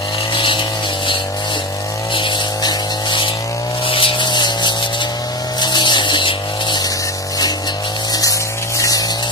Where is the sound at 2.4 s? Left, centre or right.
Left.